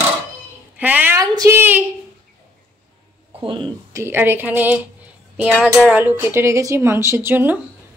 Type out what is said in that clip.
হ্যাঁ আনছি খুন্তি। আর এখানে পেঁয়াজ আর আলু কেটে রেখেছি মাংসের জন্য।